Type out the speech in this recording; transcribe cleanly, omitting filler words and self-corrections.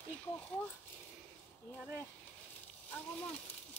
Y cojo y a ver, Agumon.